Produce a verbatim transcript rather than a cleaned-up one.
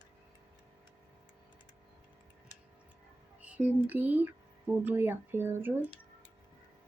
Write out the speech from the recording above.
Şimdi bunu yapıyoruz.